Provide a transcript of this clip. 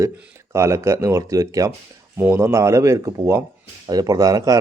കാലൊക്കെ നിവർത്തി വയ്ക്കാം. മൂന്നോ നാലോ പേർക്ക് പോവാം. അതിന് പ്രധാന കാരണം.